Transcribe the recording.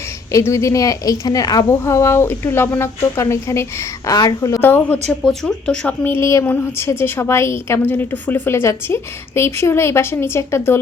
এই দুই দিনে এইখানের আবহাওয়াও একটু লবণাক্ত, কারণ এখানে আর হলো তাও হচ্ছে প্রচুর। তো সব মিলিয়ে মনে হচ্ছে যে সবাই কেমন যেন একটু ফুলে ফুলে যাচ্ছি। তো ইপসি হলো এই বাসার নিচে একটা দোলনা।